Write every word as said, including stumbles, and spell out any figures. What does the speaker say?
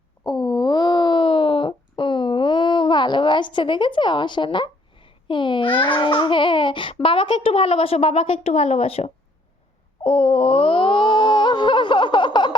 ও ও ভালোবাসছে, দেখেছো আমার সোনা? হ্যাঁ হ্যাঁ, বাবাকে একটু ভালোবাসো, বাবাকে একটু ভালোবাসো। ও।